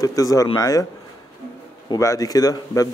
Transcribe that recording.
تظهر معايا، وبعد كده ببدأ.